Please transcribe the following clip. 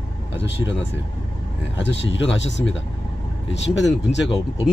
아저씨 일어나세요. 네, 아저씨 일어나셨습니다. 신변에는 문제가 없는.